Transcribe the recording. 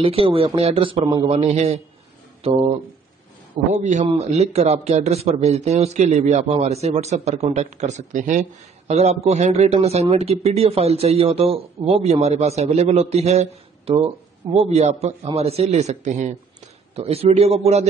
लिखे हुए अपने एड्रेस पर मंगवाने हैं तो वो भी हम लिख कर आपके एड्रेस पर भेजते हैं। उसके लिए भी आप हमारे से व्हाट्सएप पर कांटेक्ट कर सकते हैं। अगर आपको hand written assignment की PDF file चाहिए हो तो वो भी हमारे पास अवेलेबल होती है, तो वो भी आप हमारे से ले सकते हैं। तो इस वीडियो को पूरा।